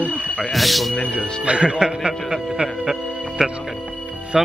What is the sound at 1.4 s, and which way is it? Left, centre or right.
Speech, right.